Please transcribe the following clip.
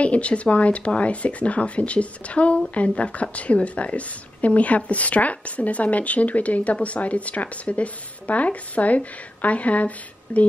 8 inches wide by 6.5 inches tall, and I've cut two of those. Then we have the straps, and as I mentioned, we're doing double-sided straps for this bag. So I have the